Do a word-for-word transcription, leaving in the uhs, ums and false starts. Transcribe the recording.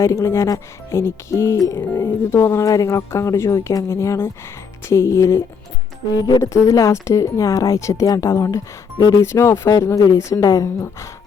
കാര്യങ്ങൾ ഞാൻ എനിക്ക് ഇത് തോന്നുന്ന കാര്യങ്ങളൊക്കെ അങ്ങോട്ട് ചോദിക്കുക, അങ്ങനെയാണ് ചെയ്യൽ. വീഡിയോ എടുത്തത് ലാസ്റ്റ് ഞായറാഴ്ചത്തെയാണ് കേട്ടോ. അതുകൊണ്ട് ഗഡീസിന് ഓഫായിരുന്നു, ഗഡീസ് ഉണ്ടായിരുന്നു.